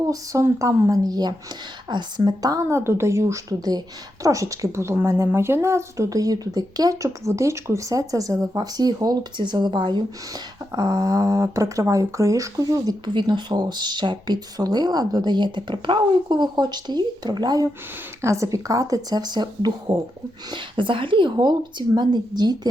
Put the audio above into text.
Соусом. Там в мене є сметана, додаю ж туди, трошечки було в мене майонезу, додаю туди кетчуп, водичку і все це заливаю, всі голубці заливаю, прикриваю кришкою, відповідно соус ще підсолила, додаєте приправу, яку ви хочете, і відправляю запікати це все у духовку. Взагалі голубці в мене діти